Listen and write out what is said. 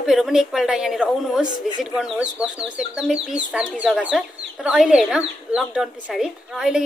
तपाईँहरू पनि एकपल्ट यहाँनिर आउनुहोस्, भिजिट गर्नुहोस्, बस्नुहोस्। एकदमै पिस शान्ति जग्गा छ। तर अहिले होइन, लकडाउन पछाडि। र अहिले।